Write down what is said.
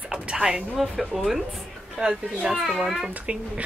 Abteil nur für uns. Ja, ein bisschen nass geworden vom Trinken.